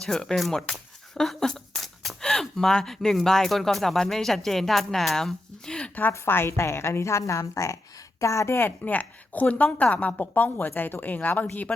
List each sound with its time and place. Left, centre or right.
0.0 s speech: centre
6.2 s a woman's voice: left
8.8 s a woman's voice: left